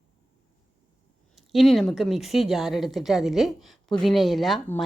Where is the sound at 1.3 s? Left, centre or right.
Centre.